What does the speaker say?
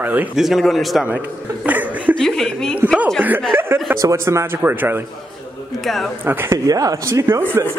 Charlie, these are going to go in your stomach. Do you hate me? No. So what's the magic word, Charlie? Go. Okay, yeah, she knows this.